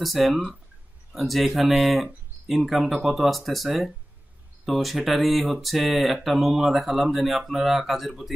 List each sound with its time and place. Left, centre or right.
0.0 s speech: centre